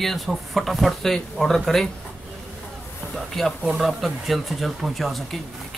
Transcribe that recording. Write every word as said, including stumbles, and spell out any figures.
सो फटाफट से ऑर्डर करें ताकि आपको ऑर्डर आप तक जल्द से जल्द पहुंचा सके।